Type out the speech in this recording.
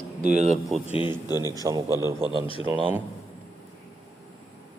2025 দৈনিক সমকালের প্রধান শিরোনাম।